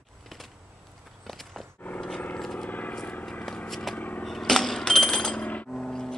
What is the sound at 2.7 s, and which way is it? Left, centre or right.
Vehicle, left.